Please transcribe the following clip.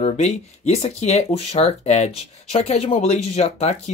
Bay, e esse aqui é o Shark Edge. Shark Edge é uma blade de ataque.